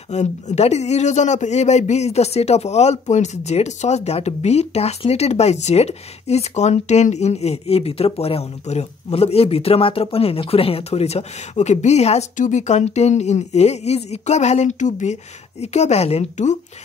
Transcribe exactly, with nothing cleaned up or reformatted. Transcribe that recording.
That is, erosion of A by B is the set of all points Z such that B translated by Z is contained in A. ए भित्र पर्या हुनु पऱ्यो, मतलब ए भित्र मात्र पनि होइन, कुरा यहाँ थोरै छ। Okay, B has to be contained in A is equivalent to B equivalent to.